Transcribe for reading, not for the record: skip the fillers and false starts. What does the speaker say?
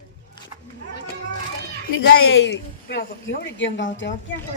ની ગાય આવી. પેલા તો કેવડી ગેંગ આવતી, હવે ક્યાં?